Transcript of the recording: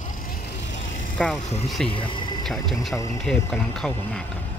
904 ครับฉะเชิงเทรากรุงเทพกำลังเข้าหัวหมากครับ